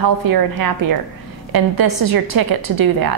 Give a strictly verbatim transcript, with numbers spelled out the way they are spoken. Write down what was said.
Healthier and happier. And this is your ticket to do that.